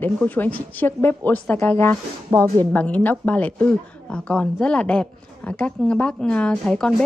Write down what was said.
Đến cô chú anh chị chiếc bếp Osaka Ga bo viền bằng inox 304 còn rất là đẹp. Các bác thấy con bếp.